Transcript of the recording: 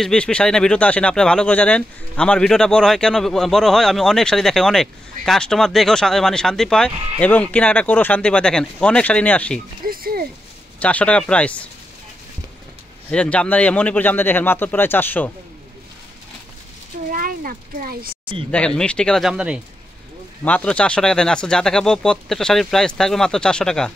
20 piece sari না ভিডিওতে আসেন, আপনারা ভালো করে জানেন আমার ভিডিওটা বড় হয় কেন বড় হয়। আমি অনেক শাড়ি দেখাই, অনেক কাস্টমার দেখেও মানে শান্তি পায় এবং কেনাকাটা করেও শান্তি পায়। দেখেন অনেক শাড়ি নিয়ে আসি, 400 টাকা প্রাইস। এই যে জামদানি, মণিপুর জামদানি দেখেন মাত্র প্রায় 400। দেখেন মিষ্টি কালার জামদানি মাত্র 400 টাকা। দেন আজকে যা দেখাবো প্রত্যেকটা শাড়ির প্রাইস থাকবে মাত্র 400 টাকা।